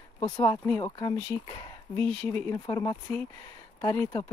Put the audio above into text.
Posvátný okamžik výživy informací. Tady to.